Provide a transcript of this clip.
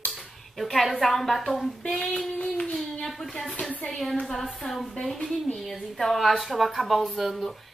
Eu quero usar um batom bem menininha, porque as cancerianas, elas são bem menininhas. Então eu acho que eu vou acabar usando.